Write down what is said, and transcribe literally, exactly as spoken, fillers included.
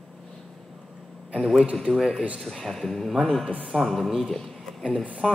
And the way to do it is to have the money, the fund needed. And the fund.